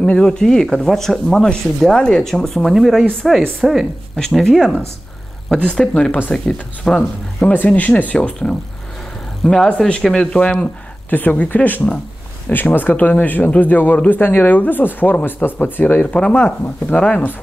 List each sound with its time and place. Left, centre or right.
0.0 s speech: centre
4.2 s speech: centre
5.7 s speech: centre
7.5 s speech: left
9.4 s speech: centre
11.1 s speech: left
15.8 s speech: left